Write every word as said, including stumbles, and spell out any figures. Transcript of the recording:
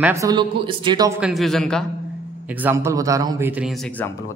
मैं आप सब लोग को state of confusion का एग्जाम्पल बता रहा हूँ, बेहतरीन से एग्जाम्पल।